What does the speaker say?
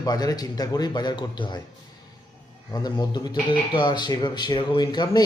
বাজারে চিন্তা করেই বাজার করতে হয়। আমাদের মধ্যবিত্তদের তো আর সেভাবে সেরকম ইনকাম নেই।